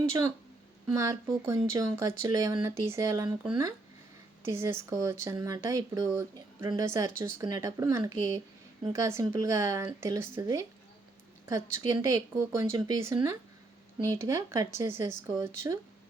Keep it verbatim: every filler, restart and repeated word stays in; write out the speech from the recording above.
కొంచెం మార్పు, కొంచెం ఖర్చులు ఏమన్నా తీసేయాలనుకున్నా తీసేసుకోవచ్చు అనమాట. ఇప్పుడు రెండోసారి చూసుకునేటప్పుడు మనకి ఇంకా సింపుల్గా తెలుస్తుంది. ఖర్చు కంటే ఎక్కువ కొంచెం పీసున్నా నీట్గా కట్ చేసేసుకోవచ్చు.